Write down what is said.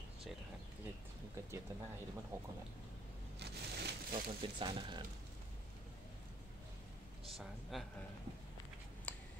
เศษอาหาร มันก็เจตนาเฮ็ดให้มันหกนั่นแหละ เพราะมันเป็นสารอาหาร สารอาหาร